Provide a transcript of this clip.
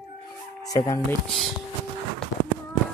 Second bit.